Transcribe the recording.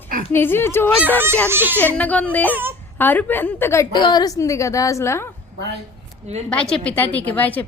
నిజమే, చూడడానికి ఎంత చిన్నగా ఉంది, అరుపు ఎంత గట్టిగా అరుస్తుంది కదా అసలు. బాయ్ చెప్పి తాతయ్యకి బాయ్ చెప్పి.